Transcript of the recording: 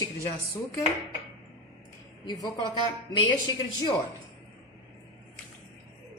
Xícara de açúcar e vou colocar meia xícara de óleo.